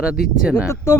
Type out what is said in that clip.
দিচ্ছে না। তো।